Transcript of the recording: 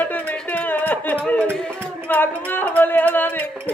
బిడ్డ మాకు మావలేదని.